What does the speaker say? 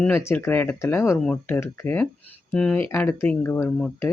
வச்சுருக்கிற இடத்துல ஒரு மொட்டு இருக்குது. அடுத்து இங்கே ஒரு மொட்டு.